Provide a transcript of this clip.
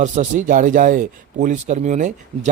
હર્ષસિંહ જાડેજાએ પોલીસ કર્મીઓને.